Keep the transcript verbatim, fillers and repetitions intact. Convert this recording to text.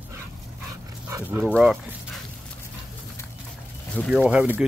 There's Little Rock. I hope you're all having a good